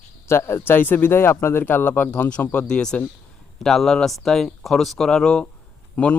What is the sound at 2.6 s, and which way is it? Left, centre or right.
Speech, centre.